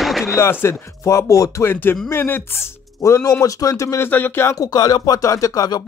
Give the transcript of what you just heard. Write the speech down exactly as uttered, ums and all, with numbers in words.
Shooting lasted for about twenty minutes. You don't know much twenty minutes that you can't cook all your pot and take off your